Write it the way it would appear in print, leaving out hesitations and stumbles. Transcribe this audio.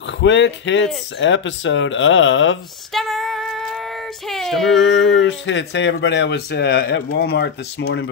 Quick Hits episode of Stemmer's Hits. Stemmer's Hits. Hey everybody, I was at Walmart this morning.